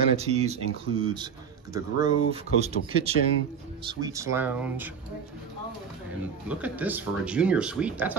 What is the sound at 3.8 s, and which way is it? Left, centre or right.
Speech, centre.